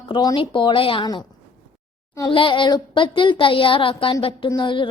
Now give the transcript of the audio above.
Macaroni പോളയാണ്. നല്ല എളുപ്പത്തിൽ തയ്യാറാക്കാൻ പറ്റുന്ന ഒരു